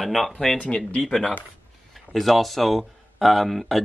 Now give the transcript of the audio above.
Not planting it deep enough is also a